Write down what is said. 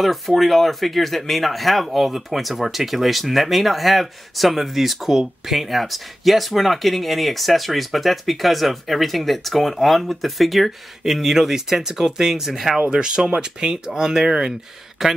Other $40 figures that may not have all the points of articulation, that may not have some of these cool paint apps. Yes, we're not getting any accessories, but that's because of everything that's going on with the figure and, you know, these tentacle things and how there's so much paint on there and kind